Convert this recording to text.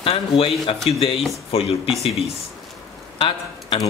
And wait a few days for your PCBs. Add an